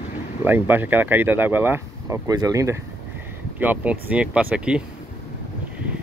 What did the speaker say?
Lá embaixo aquela caída d'água lá, ó, coisa linda. Aqui uma pontezinha que passa aqui.